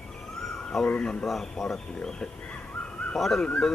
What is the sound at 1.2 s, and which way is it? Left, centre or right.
Speech, centre.